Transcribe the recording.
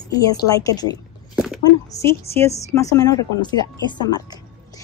Y es Like a Dream. Bueno, sí, sí es más o menos reconocida esta marca.